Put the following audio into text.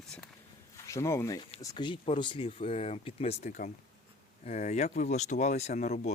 Шановний, скажіть пару слів підписникам. Як ви влаштувалися на роботу?